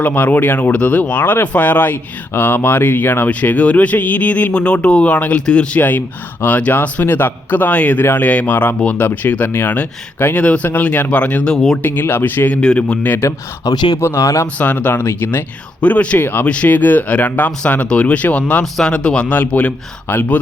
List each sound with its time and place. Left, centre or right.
0.0 s speech: left
11.5 s speech: centre
11.8 s speech: left
12.5 s speech: centre
13.7 s speech: left
14.0 s speech: left
14.4 s speech: left
15.8 s speech: centre
16.1 s speech: left